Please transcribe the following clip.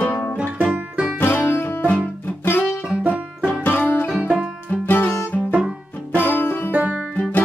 (no speech)